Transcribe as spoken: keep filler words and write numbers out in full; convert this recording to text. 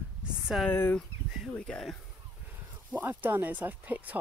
So here we go. What I've done is I've picked